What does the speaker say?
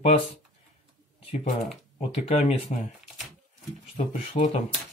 Пас, типа ОТК местная. Что пришло там.